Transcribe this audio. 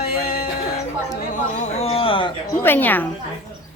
มันเป็นหยัง